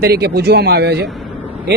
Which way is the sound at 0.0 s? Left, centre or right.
Right.